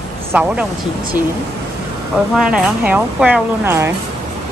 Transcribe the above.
6 đồng 99. Ôi, hoa này nó héo queo luôn này.